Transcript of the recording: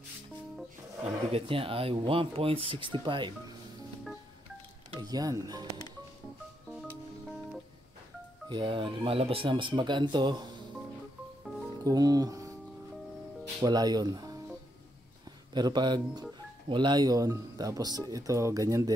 Ang bigat niya ay 1.65. Ayan. Kaya lumalabas na mas magaan to kung wala yon. Pero pag wala yon, tapos ito ganyan din.